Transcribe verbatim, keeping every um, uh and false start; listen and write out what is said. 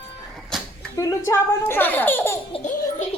पिल्लू, चहा बनवू का आता?